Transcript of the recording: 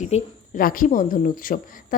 রাখি বন্ধন উৎসব।